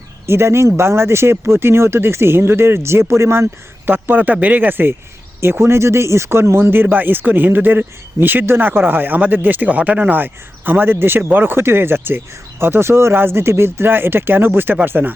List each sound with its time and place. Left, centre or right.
0.3 s speech: right